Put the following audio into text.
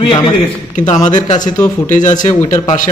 কিন্তু আমাদের কাছে তো ফুটেজ আছে, ওইটার পাশে।